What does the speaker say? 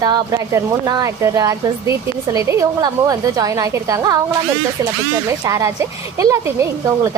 அப்புறம் ஆக்டர் முன்னா, ஆக்ட்ரஸ் தீப்தின்னு சொல்லிட்டு இவங்களாமும் வந்து ஜாயின் ஆகியிருக்காங்க. அவங்களாம் இருக்க சில பிக்சருமே ஷேர் ஆச்சு. எல்லாத்தையுமே இங்கே உங்களுக்கு.